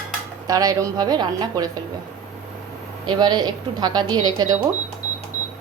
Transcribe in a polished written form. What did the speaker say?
তারা এরমভাবে রান্না করে ফেলবে। এবারে একটু ঢাকা দিয়ে রেখে দেবো।